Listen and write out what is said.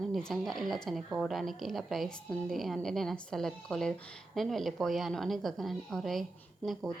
నిజంగా ఇలా చనిపోవడానికి ఇలా ప్రయత్నిస్తుంది అని నేను అస్సలు అనుకోలేదు. నేను వెళ్ళిపోయాను అని గగన్. ఒరేయ్, నా కూతురు.